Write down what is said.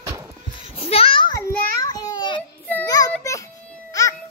So now it's the.